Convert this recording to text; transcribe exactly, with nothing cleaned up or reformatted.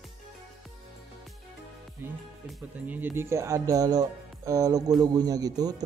Ini kecepatannya, jadi kayak ada logo-logonya gitu.